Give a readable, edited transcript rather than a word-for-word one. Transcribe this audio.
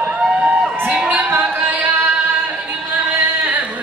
Si m gen pa kaya, vini pran men.